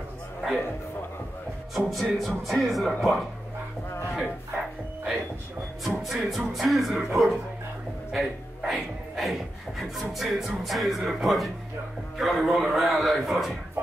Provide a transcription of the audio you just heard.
Yeah. 2 tears, 2 tears in a bucket. Hey, hey. 2 tears, 2 tears in a bucket. Hey, hey, hey. 2 tears, 2 tears in a bucket. Got me rolling around like fuck it.